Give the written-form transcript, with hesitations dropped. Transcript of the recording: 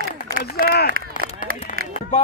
How's that?